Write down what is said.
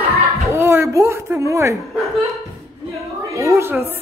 Ой, бог ты мой. Ужас.